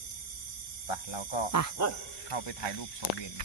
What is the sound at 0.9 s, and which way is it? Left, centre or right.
Cricket, left.